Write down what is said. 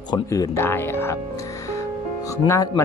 คนอื่นได้ครับ มัน